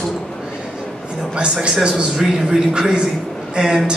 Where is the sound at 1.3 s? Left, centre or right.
Right.